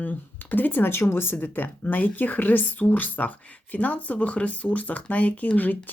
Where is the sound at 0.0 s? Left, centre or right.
Left.